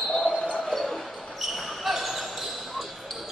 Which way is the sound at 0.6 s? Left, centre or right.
Centre.